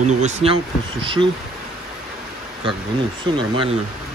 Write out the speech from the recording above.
Он его снял, просушил. Как бы, ну, все нормально.